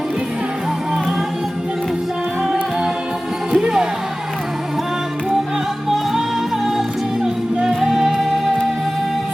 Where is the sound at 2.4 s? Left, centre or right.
Centre.